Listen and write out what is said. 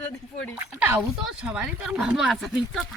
তাও তো সবারই তোর বাবা আছে ইচ্ছা।